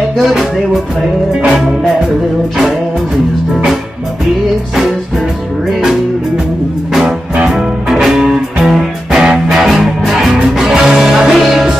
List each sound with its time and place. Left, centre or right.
0.2 s music: centre
7.1 s music: centre